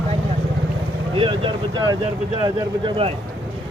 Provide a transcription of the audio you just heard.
2050, 1050, 1050 ભાઈ.